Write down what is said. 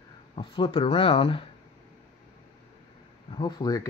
I'll flip it around. Hopefully it